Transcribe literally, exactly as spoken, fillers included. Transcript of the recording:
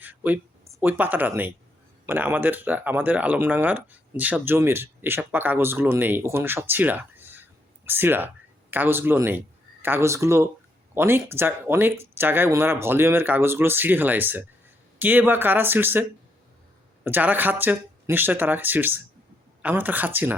ওই ওই পাতাটা নেই। মানে আমাদের আমাদের আলমডাঙ্গার যেসব জমির এসব কাগজগুলো নেই, ওখানে সব ছিঁড়া ছিঁড়া কাগজগুলো নেই। কাগজগুলো অনেক অনেক জায়গায় ওনারা ভলিউমের কাগজগুলো ছিঁড়ে ফেলাইছে। কে বা কারা ছিঁড়ছে? যারা খাচ্ছে নিশ্চয় তারা ছিঁড়ছে, আমরা তো খাচ্ছি না।